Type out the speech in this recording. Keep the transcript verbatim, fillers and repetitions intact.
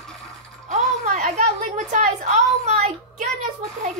Oh my, I got ligmatized. Oh my goodness, what the heck?